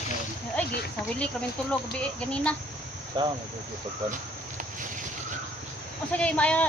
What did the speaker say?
Ay, sa wili kami tulog bi ganina. Tama mo ko pagkano. Unsa kay maayo?